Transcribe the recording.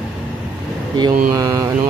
Yung ano.